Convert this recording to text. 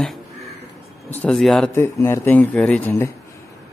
ഉസ്താദ് സിയാറത്ത് നേരത്തെ ഇങ്ങ് കയറിയിട്ടുണ്ട്.